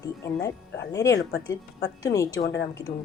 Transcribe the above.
എന്നാൽ വളരെ എളുപ്പത്തിൽ 10 മിനിറ്റ് കൊണ്ട് നമുക്കിത്.